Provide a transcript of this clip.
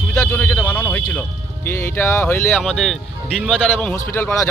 সুবিধার জন্য যেটা বানানো হয়েছিল, কি এটা হইলে আমাদের দিনবাজার এবং হসপিটাল পাড়া।